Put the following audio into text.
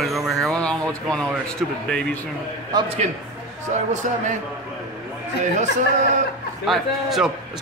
Over here, I don't know what's going on over there. Stupid babies. I'm just kidding. Sorry, what's up, man? Say what's up. All right, so let's